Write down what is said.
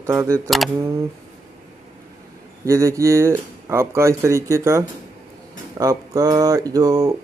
बता देता हूँ। ये देखिए आपका इस तरीके का आपका जो।